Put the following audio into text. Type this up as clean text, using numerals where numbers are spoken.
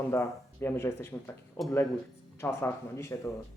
Wiemy, że jesteśmy w takich odległych czasach. No dzisiaj to